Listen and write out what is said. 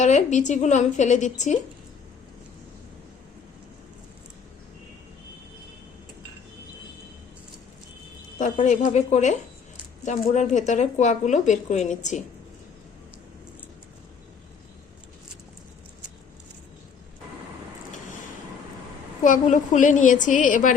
বিচিগুলো আমি ফেলে দিচ্ছি। তারপরে এভাবে করে জাম্বুরার ভেতরে কোয়াগুলো বের করে নিচ্ছি। কোয়াগুলো খুলে নিয়েছি। এবার